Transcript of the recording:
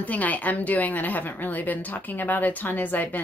One thing I am doing that I haven't really been talking about a ton is I've been